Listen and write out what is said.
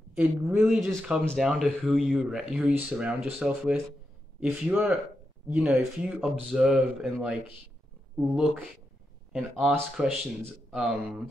It really just comes down to who you surround yourself with. If you are, you know, if you observe and like look and ask questions.